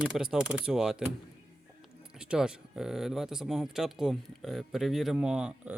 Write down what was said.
Перестав працювати. Що ж, давайте з самого початку перевіримо.